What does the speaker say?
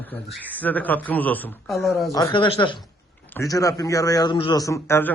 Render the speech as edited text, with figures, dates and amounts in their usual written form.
Kardeşim. Size de katkımız olsun. Allah razı olsun. Arkadaşlar, Yüce Rabbim yar ve yardımcınız olsun. Ercan.